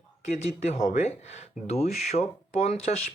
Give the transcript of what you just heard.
কেজিতে হবে 250।